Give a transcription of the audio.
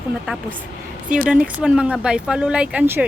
Ako natapos. See you the next one, mga bay. Follow, like, and share.